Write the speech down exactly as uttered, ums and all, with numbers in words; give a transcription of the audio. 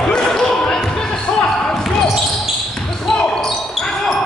Let's go, man. This is soft, man. Let's go. Let's go. Hands up.